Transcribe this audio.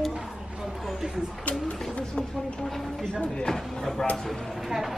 This is crazy. Is this one $24? Yeah, a bracelet.